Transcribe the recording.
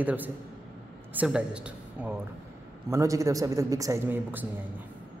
की तरफ से सिर्फ डाइजेस्ट, और मनोज जी की तरफ से अभी तक बिग साइज में ये बुक्स नहीं आई हैं।